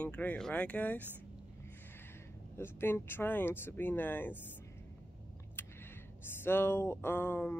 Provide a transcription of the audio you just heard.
Great, right, guys? Just been trying to be nice. So,